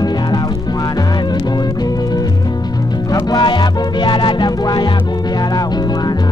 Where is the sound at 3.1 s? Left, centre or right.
Left.